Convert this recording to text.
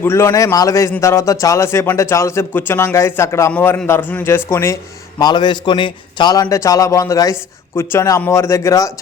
గుడిలోనే మాల వేసిన తర్వాత చాలాసేపు అంటే చాలాసేపు కూర్చున్నాం గైస్. అక్కడ అమ్మవారిని దర్శనం చేసుకొని మాల వేసుకొని చాలా అంటే చాలా బాగుంది గైస్. కూర్చొని అమ్మవారి దగ్గర.